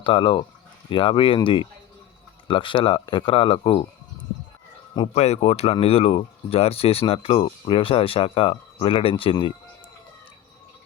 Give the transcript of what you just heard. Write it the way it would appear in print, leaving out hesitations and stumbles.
ఖాతాలో 58 లక్షల ఎకరాలకు 35 కోట్ల నిధులు జారీ చేసినట్లు వ్యవసాయ శాఖ వెల్లడించింది.